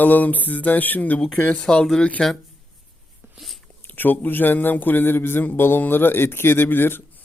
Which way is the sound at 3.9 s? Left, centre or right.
Left.